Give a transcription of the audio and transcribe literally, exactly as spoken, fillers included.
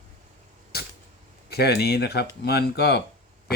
แค่นี้นะครับ มันก็